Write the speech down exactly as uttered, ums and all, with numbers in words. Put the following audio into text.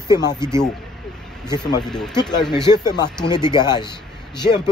Fait ma vidéo. J'ai fait ma vidéo toute la journée. J'ai fait ma tournée des garages. J'ai un peu.